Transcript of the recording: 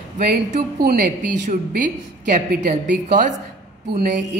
Went to Pune, P should be capital because Pune.